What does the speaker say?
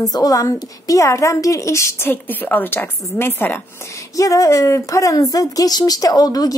Olan bir yerden bir iş teklifi alacaksınız mesela. Ya da paranızı geçmişte olduğu gibi.